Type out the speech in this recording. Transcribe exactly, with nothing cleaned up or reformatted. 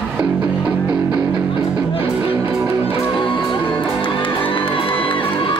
(no speech)